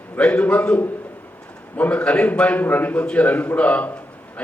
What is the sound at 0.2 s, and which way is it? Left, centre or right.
A man's voice, left.